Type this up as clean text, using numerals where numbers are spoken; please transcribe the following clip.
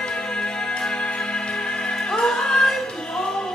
I know.